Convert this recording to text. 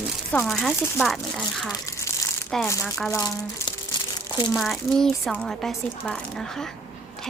250 บาทเหมือนกันค่ะ แต่มาการอง คูมะนี่ 280 บาทนะคะ